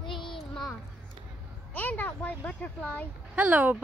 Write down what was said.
Green moth. And that white butterfly. Hello.